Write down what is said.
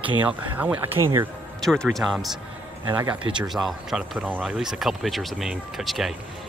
Camp. I came here 2 or 3 times, and I got pictures I'll try to put on, at least a couple pictures of me and Coach K.